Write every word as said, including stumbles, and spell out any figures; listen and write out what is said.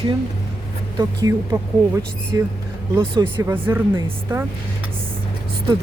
В такій упаковочці лососєва зерниста сто.